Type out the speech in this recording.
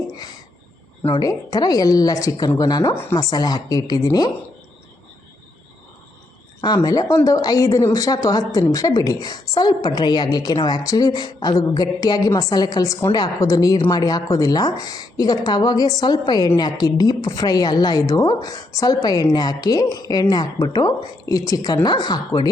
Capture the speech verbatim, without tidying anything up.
ನೋಡಿ, ಈ ಥರ ಎಲ್ಲ ಚಿಕನ್ಗೂ ನಾನು ಮಸಾಲೆ ಹಾಕಿ ಇಟ್ಟಿದ್ದೀನಿ. ಆಮೇಲೆ ಒಂದು ಐದು ನಿಮಿಷ ಅಥವಾ ಹತ್ತು ನಿಮಿಷ ಬಿಡಿ, ಸ್ವಲ್ಪ ಡ್ರೈ ಆಗಲಿಕ್ಕೆ. ನಾವು ಆ್ಯಕ್ಚುಲಿ ಅದು ಗಟ್ಟಿಯಾಗಿ ಮಸಾಲೆ ಕಲಿಸ್ಕೊಂಡೇ ಹಾಕೋದು, ನೀರು ಮಾಡಿ ಹಾಕೋದಿಲ್ಲ. ಈಗ ತವಾಗೆ ಸ್ವಲ್ಪ ಎಣ್ಣೆ ಹಾಕಿ, ಡೀಪ್ ಫ್ರೈ ಅಲ್ಲ ಇದು, ಸ್ವಲ್ಪ ಎಣ್ಣೆ ಹಾಕಿ, ಎಣ್ಣೆ ಹಾಕ್ಬಿಟ್ಟು ಈ ಚಿಕನ್ನ ಹಾಕ್ಕೊಡಿ.